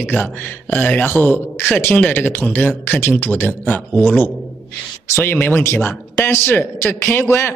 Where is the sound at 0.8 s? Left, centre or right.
Centre.